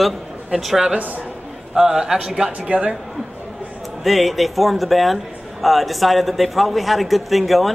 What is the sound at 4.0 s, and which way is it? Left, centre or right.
Speech, centre.